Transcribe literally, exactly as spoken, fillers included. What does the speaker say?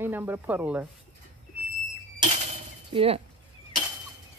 Ain't nothing but a puddle left. See that?